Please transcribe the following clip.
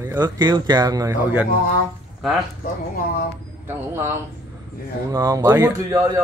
Ướt chiếu trơn rồi hồi gình. Ngon không? Hả? Có ngủ ngon không? Tao ngủ ngon. Ngủ ngon bởi.